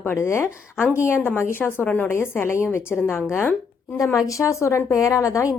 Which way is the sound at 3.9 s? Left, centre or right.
Left.